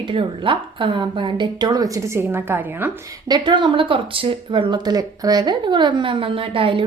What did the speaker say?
വീട്ടിലുള്ള ഡെറ്റോൾ വെച്ചിട്ട് ചെയ്യുന്ന കാര്യമാണ്. ഡെറ്റോൾ നമ്മൾ കുറച്ച് വെള്ളത്തിൽ, അതായത് ഡൈല്യൂട്ട്.